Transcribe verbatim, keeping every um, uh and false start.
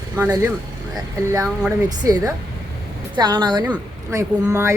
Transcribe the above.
മണലും എല്ലാം കൂടെ മിക്സ് ചെയ്ത് ചാണകനും കുമ്മായവും.